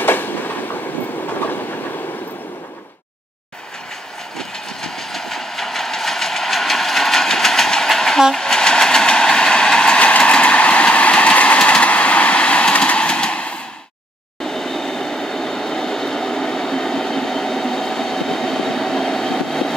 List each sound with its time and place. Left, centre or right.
0.0 s train: left
4.4 s train: centre
9.9 s train: left
14.4 s train: centre